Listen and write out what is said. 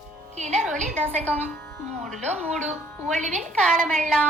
కిలరొళి దశకం 3లో 3 ఒళివిన్ కాళమెళ్ళ.